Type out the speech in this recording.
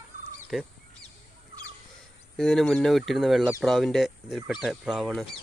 Okay, ഇതിന് മുന്നേ വിട്ടിരുന്ന വെള്ളപ്രാവിന്റെ ഇതിൽപ്പെട്ട പ്രാവാണ്.